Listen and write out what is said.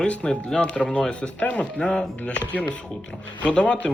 Корисний для травної системи, для шкіри з хутром. Додавати.